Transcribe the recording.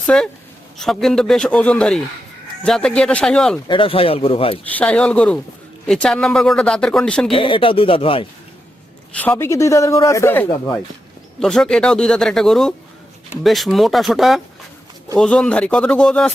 আছে, সব কিন্তু বেশ ওজনধারী। যাতে কি এটা শাহিওয়াল? এটা শাহিওয়াল গরু ভাই। শাহিওয়াল গরু। এই 4 নাম্বার গরুটা দাঁতের কন্ডিশন কি? এটাও দুই দাঁত ভাই। সবই কি দুই দাঁতের গরু আছে? এটাও দুই দাঁত ভাই। দর্শক, এটাও দুই দাঁতের একটা গরু, বেশ মোটা সোটা ওজনধারী। কতটুকু ওজন?